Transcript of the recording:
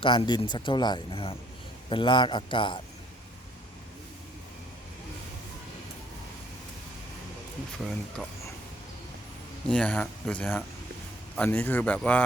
การดินสักเท่าไหร่นะครับ เป็นรากอากาศ เฟิร์นเกาะ นี่ฮะดูสิฮะ อันนี้คือแบบว่า